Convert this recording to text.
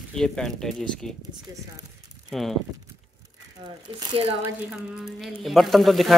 ये पैंट है जी इसकी, इसके साथ। और इसके अलावा जी हमने लिए बर्तन तो दिखाया।